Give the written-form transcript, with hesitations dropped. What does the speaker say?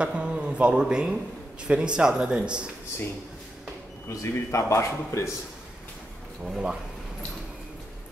Tá com um valor bem diferenciado, né, Denis? Sim. Inclusive ele está abaixo do preço. Então vamos lá.